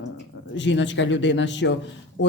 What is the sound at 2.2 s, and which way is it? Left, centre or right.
Speech, left.